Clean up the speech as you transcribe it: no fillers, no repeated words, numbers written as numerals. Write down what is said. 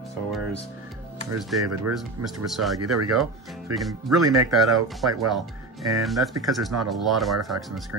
So where's David? Where's Mr. Wasagi? There we go. So you can really make that out quite well. And that's because there's not a lot of artifacts on the screen.